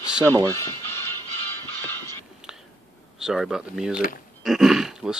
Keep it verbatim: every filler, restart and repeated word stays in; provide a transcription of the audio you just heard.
Similar. Sorry about the music. Let's